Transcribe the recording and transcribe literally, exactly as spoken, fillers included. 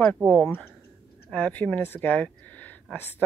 Quite warm. Uh, a few minutes ago I started.